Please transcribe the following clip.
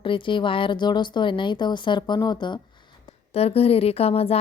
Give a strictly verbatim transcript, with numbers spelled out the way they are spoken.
मोटरीची wire जोडोस्तोवर नाही तर सरपण होतं. तर घरी रिकामा जा.